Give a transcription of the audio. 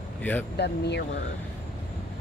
Yep. The mirror.